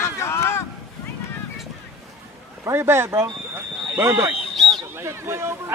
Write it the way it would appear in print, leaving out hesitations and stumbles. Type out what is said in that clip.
Bring it back, bro. Bring it back.